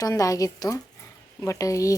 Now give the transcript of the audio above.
ಆಗಿತ್ತು. ಬಟ್ ಈಗ.